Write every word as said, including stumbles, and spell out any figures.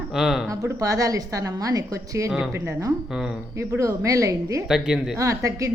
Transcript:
ఆ, అప్పుడు పాదాలు ఇస్తానమ్మా నీకు వచ్చి అని చెప్పిండాను. ఆ. ఇప్పుడు మేలైంది. తగ్గింది. ఆ, తగ్గింది.